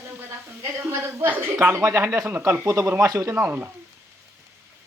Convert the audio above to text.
उगाच आपण कशा मदत बोलायचं. काल माझ्या हाणली असेल ना, काल पोतभर मासे होते ना मला.